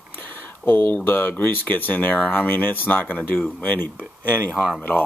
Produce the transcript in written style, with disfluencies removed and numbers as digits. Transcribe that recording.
Old grease gets in there, I mean, it's not going to do any harm at all.